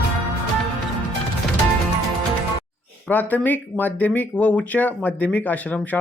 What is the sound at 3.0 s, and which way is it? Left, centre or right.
Speech, left.